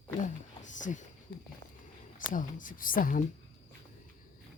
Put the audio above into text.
9 10 12 13.